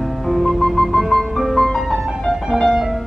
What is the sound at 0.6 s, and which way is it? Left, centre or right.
Music, centre.